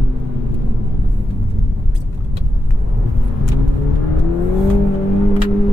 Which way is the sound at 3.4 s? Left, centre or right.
Left.